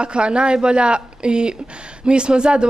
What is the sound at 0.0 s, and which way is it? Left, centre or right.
Speech, right.